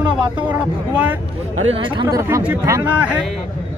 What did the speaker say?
वातावरण भगवा आहे. अरे नाही, थांब जरा, थांब, छत्रपतींची प्रेरणा आहे.